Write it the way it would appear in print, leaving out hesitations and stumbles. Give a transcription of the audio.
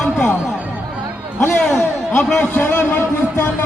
ಅಂತ. અલે આપણા શહેરા મત વિસ્તારના.